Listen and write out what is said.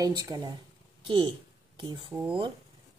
Orange color. K. K for.